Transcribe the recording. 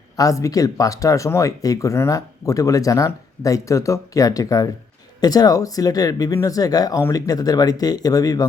আজ বিকেল 5টার সময় এই ঘটনা ঘটে বলে জানান দায়িত্বরত কেয়ারটেকার। এছাড়াও সিলেটের বিভিন্ন জায়গায় আওয়ামী লীগ নেতাদের বাড়িতে এভাবেই।